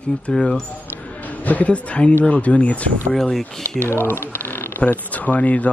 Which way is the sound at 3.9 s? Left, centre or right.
Left.